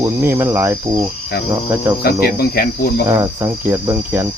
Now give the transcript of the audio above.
ปูนมีมันหลายปู ครับ เนาะเขาเจ้าก็ลง สังเกตเบิ่งแขนปูนบ่ครับ สังเกตเบิ่งแขน